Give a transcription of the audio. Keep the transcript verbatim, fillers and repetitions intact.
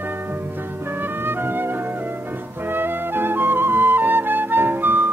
(no speech)